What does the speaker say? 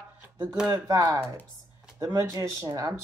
The good vibes. The Magician. I'm